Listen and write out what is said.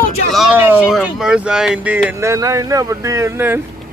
Lord have mercy, I ain't did nothing. I ain't never did nothing.